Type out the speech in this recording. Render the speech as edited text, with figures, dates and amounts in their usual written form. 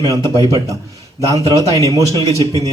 మేమంతా భయపడ్డాం. దాని తర్వాత ఆయన ఎమోషనల్గా చెప్పింది.